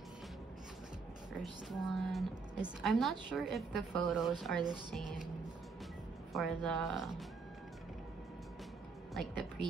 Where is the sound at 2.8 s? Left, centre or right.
Centre.